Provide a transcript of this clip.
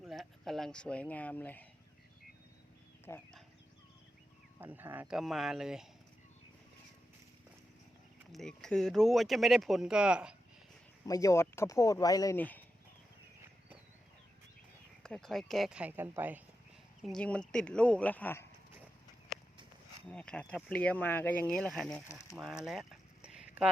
และกำลังสวยงามเลย ก็ ปัญหาก็มาเลย เด็กคือรู้ว่าจะไม่ได้ผลก็ มาหยอดข้าวโพดไว้เลยนี่ ค่อยๆแก้ไขกันไป จริงๆมันติดลูกแล้วค่ะ นี่ค่ะ ถ้าเพลี้ยมาก็อย่างนี้แหละค่ะเนี่ยค่ะ มาแล้ว